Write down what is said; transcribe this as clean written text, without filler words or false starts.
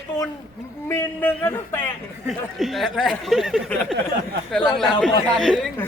ปูนมิลหนึ่งก็ต้องแตะ แต่หลังๆมันไม่ทันจริง